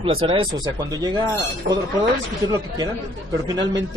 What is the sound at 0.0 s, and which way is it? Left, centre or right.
A man's voice, right.